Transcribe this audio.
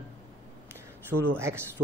输入 x。